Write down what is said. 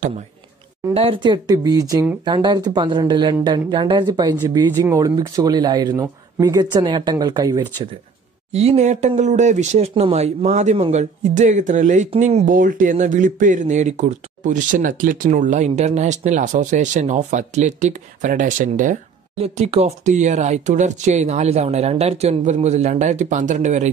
നേട്ടമായി. 2008 Beijing, 2012 London, 2015 Beijing ഒളിമ്പിക്സുകളിലായിരുന്നു മികച്ച നേട്ടങ്ങൾ കൈവരിച്ചത്. ഈ നേട്ടങ്ങളുടെ വിശേഷണമായി മാധ്യമങ്ങൾ ഇദ്ദേഹത്തിന് ലൈറ്റ്നിംഗ് ബോൾട്ട് എന്ന വിളിപ്പേര് നേടിക്കൊടുത്തു. പുരുഷൻ അത്ലറ്റിനുള്ള international association of athletic ഫെഡറേഷന്റെ athletic of the year ആയി തുടർച്ചയായി 4 തവണ 2009 മുതൽ 2012 വരെ.